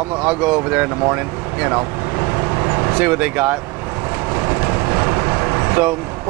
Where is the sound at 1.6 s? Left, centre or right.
Right.